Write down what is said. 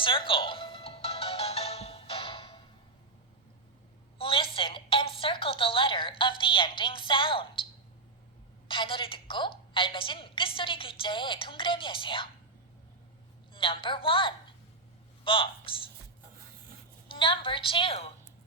Circle. Listen and circle the letter of the ending sound. 단어를 듣고 알맞은 끝소리 글자에 동그라미 하세요. Number 1. Box. Number 2.